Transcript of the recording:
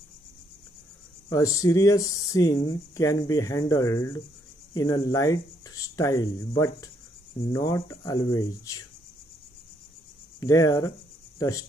A serious scene can be handled in a light style, but not always. There, the